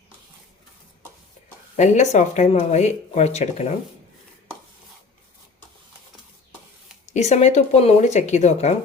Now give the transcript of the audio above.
നല്ല സോഫ്റ്റായി മാവായി കുഴച്ചെടുക്കണം. ഈ സമയത്ത് ഉപ്പ് ഒന്നുകൂടി ചെക്ക് ചെയ്ത് നോക്കാം.